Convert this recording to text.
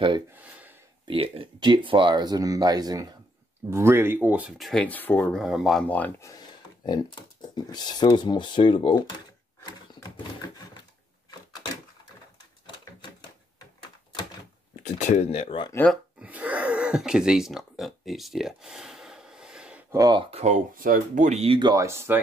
But yeah, Jetfire is an amazing, really awesome Transformer in my mind, and it feels more suitable to turn that right now because he's not, he's, yeah. Oh, cool. So what do you guys think?